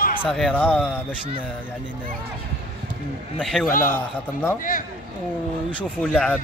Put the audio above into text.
صغيرة باش يعني نحيو على خاطرنا ويشوفوا اللاعب.